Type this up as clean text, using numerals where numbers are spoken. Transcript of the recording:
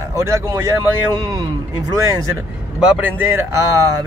Ahorita como ya el man es un influencer, va a aprender a